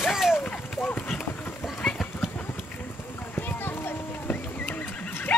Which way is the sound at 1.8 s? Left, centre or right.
Centre.